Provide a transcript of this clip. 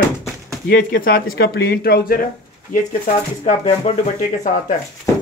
ये इसके साथ इसका प्लेन ट्राउज़र है, ये इसके साथ इसका बैम्बर दुपट्टे के साथ है।